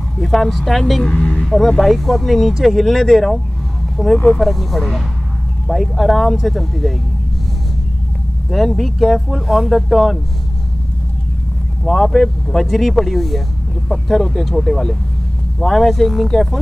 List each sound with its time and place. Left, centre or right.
0.2 s speech: centre
1.1 s a sound: left
1.4 s a sound: centre
1.9 s speech: centre
4.4 s speech: centre
8.5 s speech: centre
11.8 s speech: centre